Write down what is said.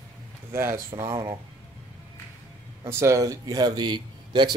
That is phenomenal. And so you have the